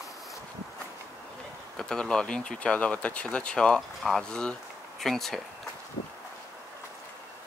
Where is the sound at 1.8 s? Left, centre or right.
Centre.